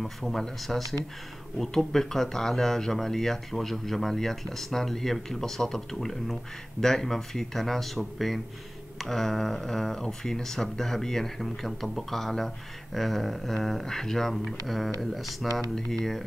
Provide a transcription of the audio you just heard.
مفهومها الأساسي، وطبقت على جماليات الوجه وجماليات الأسنان، اللي هي بكل بساطة بتقول أنه دائما في تناسب بين أو في نسب ذهبية نحن ممكن نطبقها على أحجام الأسنان اللي هي.